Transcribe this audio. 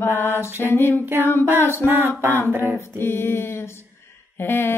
Πας, ξενίμ' κι αν πας να παντρευτείς.